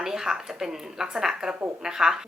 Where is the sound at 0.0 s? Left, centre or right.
Centre.